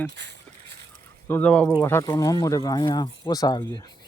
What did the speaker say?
તો દવા બવા છાંટવાનું અમુક અહીંયા ઓછા આવીએ.